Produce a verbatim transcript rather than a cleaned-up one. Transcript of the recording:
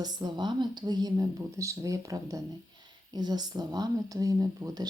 За словами твоїми будеш виправданий, і за словами твоїми будеш.